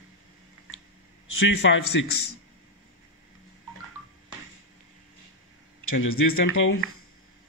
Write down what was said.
3, 5, 6. Change this tempo.